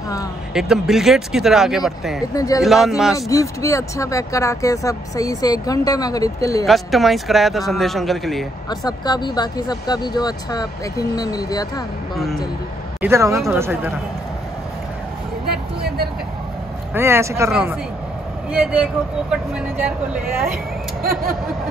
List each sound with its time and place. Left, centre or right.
0.6 s speech: centre
2.3 s speech: centre
2.6 s speech: centre
3.2 s speech: centre
6.6 s speech: centre
8.6 s speech: centre
13.0 s speech: centre
15.5 s vehicle: right
16.9 s speech: centre